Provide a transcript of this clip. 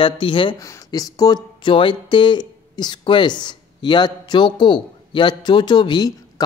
जाती है। इसको चोइते स्क्वैश या चोको या चोचो भी।